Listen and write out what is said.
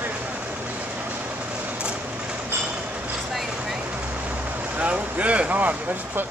It's lighting, right? No, we're good. Hold on. I just put.